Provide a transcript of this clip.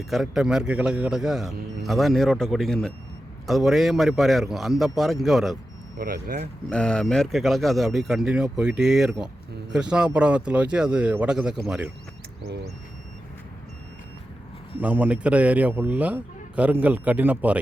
கரெக்டாக மேற்கு கிழக்கு கிடக்கா, அதான் நீரோட்ட கொடிங்கன்னு. அது ஒரே மாதிரி பாறையாக இருக்கும். அந்த பாறை இங்கே வராது. வராதுண்ணே. மேற்கு கிழக்கு அது அப்படியே கண்டினியூவாக போயிட்டே இருக்கும். கிருஷ்ணாபுரத்தில் வச்சு அது வடக்கு தக்க மாறிடும். நம்ம நிற்கிற ஏரியா ஃபுல்லாக கருங்கல் கடினப்பாறை.